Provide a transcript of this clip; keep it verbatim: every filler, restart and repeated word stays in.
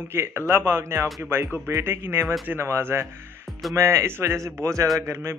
कि अल्लाह पाक ने आपके भाई को बेटे की नेमत से नवाजा है, तो मैं इस वजह से बहुत ज़्यादा घर में।